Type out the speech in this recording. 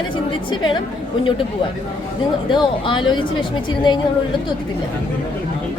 ചിന്തിച്ച് വേണം മുന്നോട്ട് പോകാൻ. ഇത് ആലോചിച്ച് വിഷമിച്ചിരുന്നു കഴിഞ്ഞാൽ നമ്മൾ ഒരിടത്തും എത്തത്തില്ല.